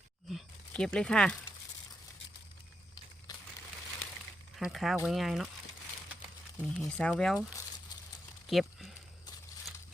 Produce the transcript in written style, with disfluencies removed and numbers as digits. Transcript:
เก็บเลยค่ะ หาข้าวไว้ง่ายเนาะ นี่ให้สาวแวว เก็บ